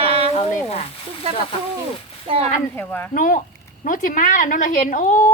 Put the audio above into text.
เอาเลยค่ะ ซุปใส่ปลาทู อัน แถวะ หนูสิมาแล้วหนูเราเห็นโอ้